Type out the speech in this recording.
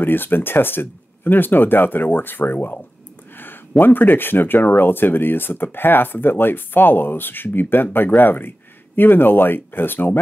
Has been tested, and there's no doubt that it works very well. One prediction of general relativity is that the path that light follows should be bent by gravity, even though light has no